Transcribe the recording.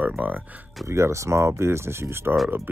Mine. If you got a small business, you can start a